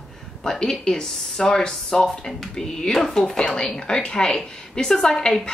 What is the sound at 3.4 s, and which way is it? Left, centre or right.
Speech, left.